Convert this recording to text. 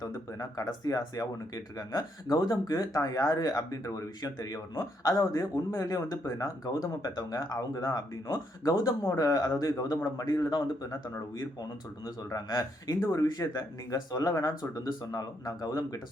வந்து பார்த்தீங்கன்னா கடைசி ஆசையா ஒண்ணு கேட்டிருக்காங்க. கௌதம்க்கு தான் யாரு அப்படின்ற ஒரு விஷயம் தெரிய வரணும். அதாவது உண்மையிலேயே வந்து பார்த்தீங்கன்னா கௌதம பெத்தவங்க அவங்க தான் அப்படின்னும், கௌதமோட மடியில தான் வந்து பார்த்தீங்கன்னா தன்னோட உயிர் போகணும்னு சொல்லிட்டு வந்து சொல்றாங்க. இந்த ஒரு விஷயத்த நீங்க சொல்ல வேணாம்னு சொல்லிட்டு வந்து சொன்னாலும் நான் கௌதம் கிட்ட.